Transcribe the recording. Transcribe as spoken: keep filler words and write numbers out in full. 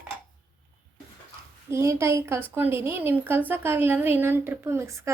ನೀಟಾಗಿ ಕಲ್ಸ್ಕೊಂಡಿನಿ. ನಿಮ್ಗೆ ಕಲ್ಸೋಕ್ಕಾಗಲಿಲ್ಲ ಅಂದರೆ ಇನ್ನೊಂದು ಟ್ರಿಪ್ಪು ಮಿಕ್ಸ್.